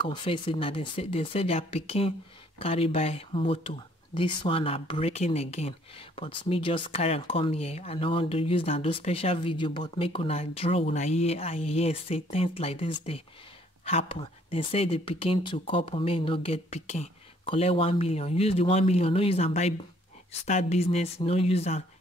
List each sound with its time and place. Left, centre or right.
0.0 s speech: centre